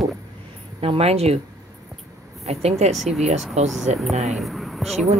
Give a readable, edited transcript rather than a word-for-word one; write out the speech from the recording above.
Now, mind you, I think that CVS closes at 9. She wouldn't.